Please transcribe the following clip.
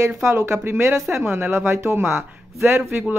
Ele falou que a primeira semana ela vai tomar 0,5